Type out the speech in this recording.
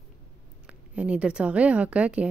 يعني درتها غير هكاك.